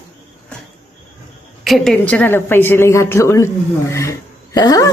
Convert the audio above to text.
काय टेन्शन आलं, पैसे नाही घातलं म्हणून. हा?